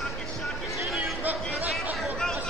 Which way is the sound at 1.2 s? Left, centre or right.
Right.